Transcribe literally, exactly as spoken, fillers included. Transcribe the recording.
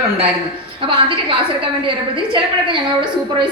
ഉണ്ടായിരുന്നു. അപ്പോൾ അതിന്റെ ക്ലാസ് എടുക്കാൻ വേണ്ടി വരുമ്പോഴത്തേക്ക് ചിലപ്പോഴൊക്കെ ഞങ്ങളവിടെ സൂപ്പർവൈസർ.